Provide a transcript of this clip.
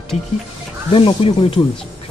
Tiki, then unakuja kwenye tools.